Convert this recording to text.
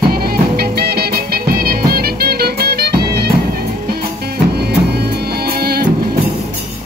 (no speech)